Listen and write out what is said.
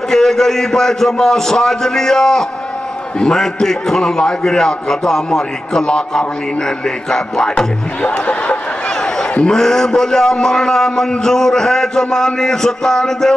के गई, पै जमा साज लिया। मैं देखण लाग रहा, गधा म्हारी कलाकारनी ने लेकर भाज लिया। मैं बोल्या, मरणा मंजूर है, जमा नी सताण दे।